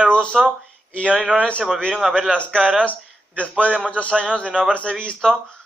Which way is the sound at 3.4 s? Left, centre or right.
Left.